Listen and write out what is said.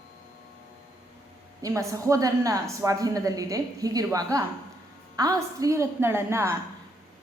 ನಿಮ್ಮ ಸಹೋದರನ ಸ್ವಾಧೀನದಲ್ಲಿದೆ. ಹೀಗಿರುವಾಗ ಆ ಸ್ತ್ರೀರತ್ನಳನ್ನು.